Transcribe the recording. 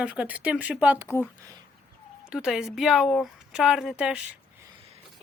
Na przykład w tym przypadku tutaj jest biało, czarny też.